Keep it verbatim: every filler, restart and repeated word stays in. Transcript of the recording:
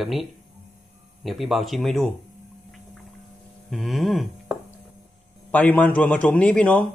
แบบนี้ เดี๋ยวพี่บ่าวชิมให้ดู อืม ปริมาณส่วนผสมนี้พี่น้อง